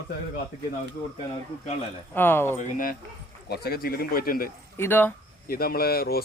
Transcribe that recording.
കാത്തിക്കുന്ന അവർക്ക് കൊടുക്കാൻ, അവർക്ക് കൊടുക്കാനുള്ളതല്ലേ. അപ്പൊ പിന്നെ കുറച്ചൊക്കെ ചിലരും പോയിട്ടുണ്ട്. ഇതോ? ഇത് നമ്മളെ റോസ്.